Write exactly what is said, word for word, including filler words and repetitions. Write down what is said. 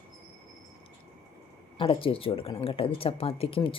അടച്ചു വെച്ച് കൊടുക്കണം കേട്ടോ. ഇത് ചപ്പാത്തിക്കും.